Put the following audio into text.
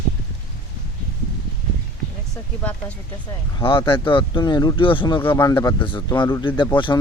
দেখছো কি বাতাস হইতেছে? হ্যাঁ তাই তো, তুমি রুটিও সুন্দর করে বানাতে পারতেছো, তোমার রুটিতে পছন্দ।